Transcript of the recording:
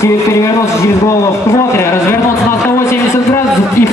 Перевернуться через голову в квотре, развернуться на 180 градусов и